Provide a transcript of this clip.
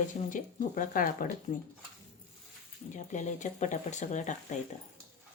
म्हणजे भोपळा काळा पडत नाही, म्हणजे आपल्याला याच्यात पटापट सगळं टाकता येतं.